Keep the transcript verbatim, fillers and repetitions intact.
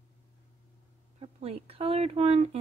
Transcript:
Purpley colored one.